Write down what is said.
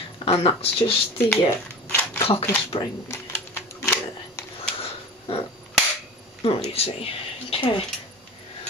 And that's just the cocker spring there. What do you see? Okay.